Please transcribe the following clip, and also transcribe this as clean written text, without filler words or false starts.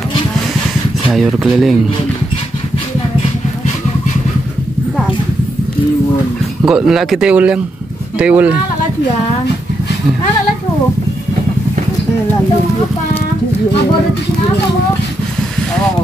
Sayur keliling. Kok lagi tiwul yang tiwul. Lagi yang. Lagi. Apa?